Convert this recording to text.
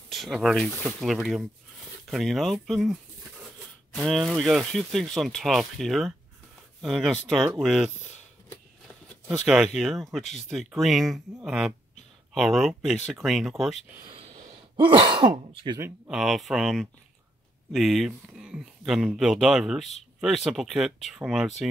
I've already took the liberty of cutting it open. And we got a few things on top here. And I'm going to start with this guy here, which is the green Haro, basic green, of course. Excuse me, from the Gundam Build Divers. Very simple kit from what I've seen.